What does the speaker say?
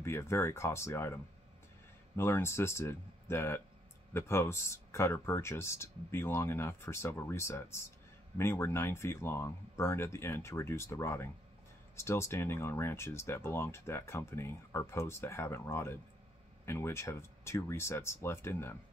Be a very costly item. Miller insisted that the posts Cutter purchased be long enough for several resets. Many were 9 feet long, burned at the end to reduce the rotting. Still standing on ranches that belong to that company are posts that haven't rotted and which have 2 resets left in them.